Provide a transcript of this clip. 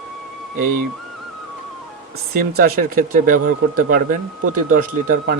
এই সিম চাষের ক্ষেত্রে ব্যবহার করতে পারবেন। প্রতি 10 লিটার পানি।